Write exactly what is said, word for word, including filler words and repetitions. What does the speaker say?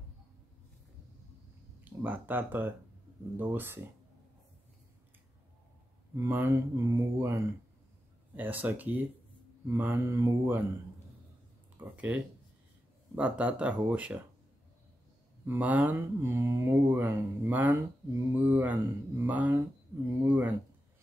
Batata doce. Man muan. Essa aqui, man muan. Ok? Batata roxa. Man muan, man muan, man muan.